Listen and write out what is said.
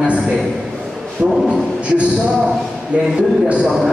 Aspect. Donc, je sors les deux personnages.